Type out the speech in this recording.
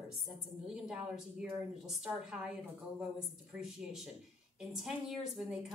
That's $1 million a year, and it'll start high, it'll go low as the depreciation. In 10 years, when they come